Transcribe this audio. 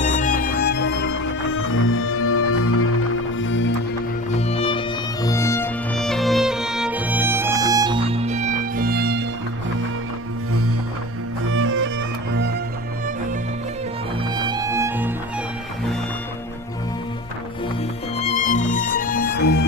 (no speech)